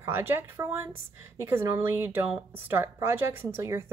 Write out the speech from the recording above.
Project for once, because normally you don't start projects until your